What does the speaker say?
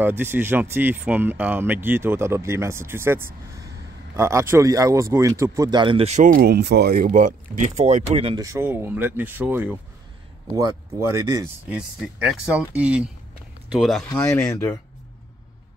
This is Jeanty from McGee Toyota Dudley, Massachusetts. Actually, I was going to put that in the showroom for you, but before I put it in the showroom, let me show you what it is. It's the XLE Toyota Highlander.